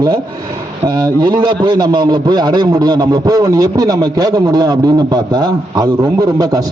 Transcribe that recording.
எளிதாக போய் நம்ம அவங்கள போய் அடைய முடியும், நம்மளை போய் ஒன்று எப்படி நம்ம கேட்க முடியும் அப்படின்னு பார்த்தா அது ரொம்ப ரொம்ப கஷ்டம்.